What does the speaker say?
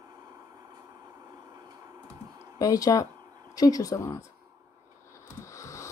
Pe aici, Ciuciu să mă las.